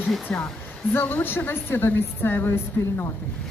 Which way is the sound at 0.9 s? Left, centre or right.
Left.